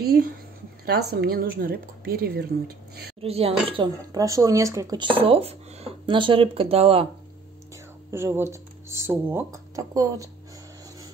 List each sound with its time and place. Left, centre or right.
0.0 s a woman's voice: right
3.2 s speech: right
7.7 s speech: centre